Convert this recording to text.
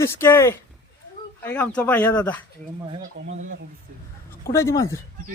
दिसके आहे का आमचा बाह्या दादा? कुठे आहे ती मांजर?